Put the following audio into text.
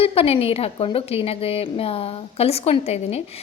ಸ್ವಲ್ಪನೇ ನೀರು ಹಾಕ್ಕೊಂಡು ಕ್ಲೀನಾಗಿ ಕಲಿಸ್ಕೊಳ್ತಾ ಇದ್ದೀನಿ.